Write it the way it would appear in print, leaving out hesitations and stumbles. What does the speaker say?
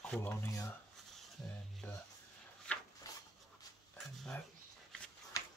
Colonia and that.